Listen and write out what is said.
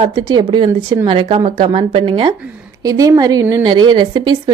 பார்த்துட்டு எப்படி வந்துச்சுன்னு மறக்காமல் கமெண்ட் பண்ணுங்கள். இதே மாதிரி இன்னும் நிறைய ரெசிபிஸ்.